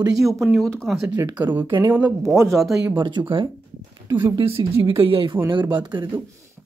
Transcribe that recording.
ही open नहीं होगा तो कहाँ से डिलीट करोगे। कहने का मतलब बहुत ज़्यादा ये भर चुका है। 256 GB का ये आईफोन है अगर बात करें तो।